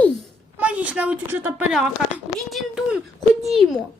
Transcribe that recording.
Магічна летюча та перяка. Дідіндун, ходімо.